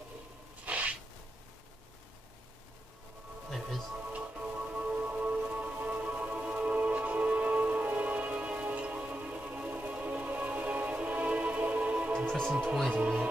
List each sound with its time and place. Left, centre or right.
0.7 s a sound: right
3.4 s speech: centre
4.1 s music: right